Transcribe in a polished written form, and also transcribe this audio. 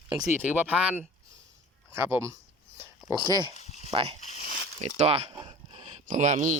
จังซี่ถือว่าผ่าน ครับผม โอเค ไปต่อ เพราะว่ามี